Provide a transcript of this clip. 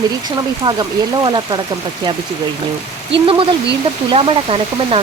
നിരീക്ഷണ വിഭാഗം yellow alert അടക്കം പ്രഖ്യാപിച്ചു കഴിഞ്ഞു. ഇന്നു മുതൽ വീണ്ടും തുലാമഴ കനക്കുമെന്നാണ്.